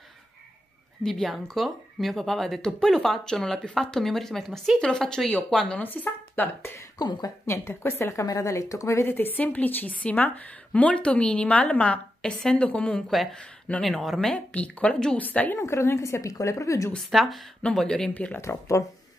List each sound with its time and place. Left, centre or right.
1.0 s speech: centre
5.8 s speech: left
7.0 s a woman's voice: left
7.4 s a woman's voice: left
9.0 s a woman's voice: left
13.8 s speech: centre
14.2 s a woman's voice: centre
15.5 s a woman's voice: left
17.1 s speech: centre
17.6 s speech: centre
18.1 s a woman's voice: left
18.4 s a woman's voice: left